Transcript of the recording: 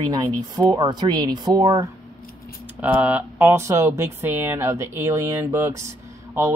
394 or 384. Also, big fan of the Alien books, all the